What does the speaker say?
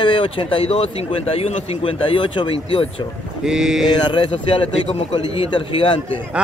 82 51 58 28. En las redes sociales estoy como Colillita el Gigante.